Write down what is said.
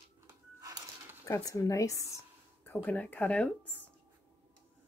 Got some nice coconut cutouts.